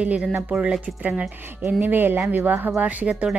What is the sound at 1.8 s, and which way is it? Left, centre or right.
Speech, right.